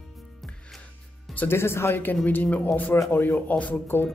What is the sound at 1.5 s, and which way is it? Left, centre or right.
A man's voice, left.